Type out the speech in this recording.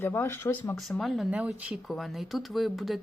Для вас щось максимально неочікуване. І тут ви будете.